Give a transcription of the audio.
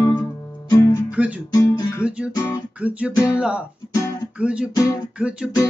Could you be loved? Could you be, could you be?